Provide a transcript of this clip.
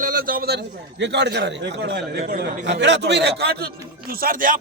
जबाबदारी रेकॉर्ड करा रे. आकडा तुम्ही रेकॉर्ड नुसार द्या.